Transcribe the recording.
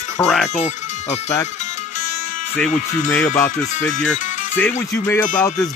Crackle effect. Say what you may about this figure. Say what you may about this.